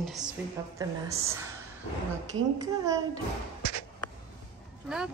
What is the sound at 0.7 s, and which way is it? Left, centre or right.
Speech, centre.